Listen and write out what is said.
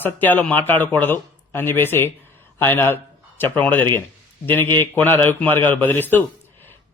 అసత్యాలు మాట్లాడకూడదు అని చెప్పేసి ఆయన చెప్పడం కూడా జరిగింది. దీనికి కూన రవికుమార్ గారు బదిలిస్తూ,